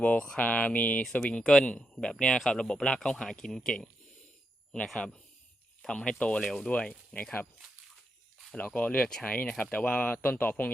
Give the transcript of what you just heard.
โวคา มีสวิงเกิลแบบเนี้ยครับ ระบบรากเข้าหากินเก่ง นะครับ ทำให้โตเร็วด้วยนะครับ เราก็เลือกใช้นะครับ แต่ว่าต้นตอพวก